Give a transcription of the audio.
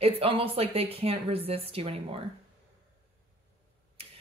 It's almost like they can't resist you anymore.